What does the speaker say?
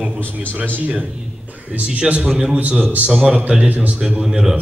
Конкурс «Мисс Россия». Сейчас формируется Самара-Тольяттинская агломерация.